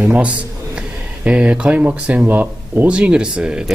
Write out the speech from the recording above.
います。開幕戦はオージーイーグルス。